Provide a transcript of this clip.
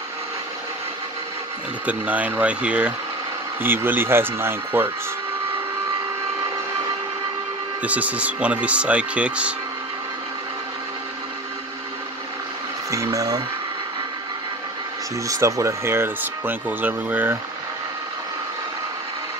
And look at 9 right here. He really has 9 quirks. This is one of his sidekicks. Female. She's stuff with her hair that sprinkles everywhere.